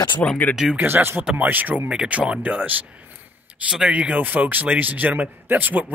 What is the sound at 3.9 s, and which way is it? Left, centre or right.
A man's voice, right.